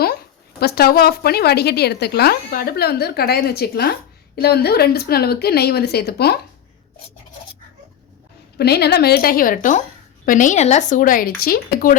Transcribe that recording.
இப்போ stove off பண்ணி வடிகட்டி எடுத்துக்கலாம். இப்போ அடுப்பில் வந்து ஒரு கடாயை வச்சுக்கலாம். இதில் வந்து ஒரு 2 ஸ்பூன் அளவுக்கு நெய் வந்து சேர்த்துப்போம். இப்போ நெய் நல்லா மெல்ட் ஆகி வரட்டும். இப்போ நெய் நல்லா சூடாயிடுச்சு. கூட.